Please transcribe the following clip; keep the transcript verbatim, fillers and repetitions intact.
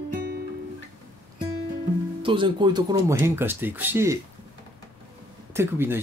当然こういうところも変化していくし、手首の位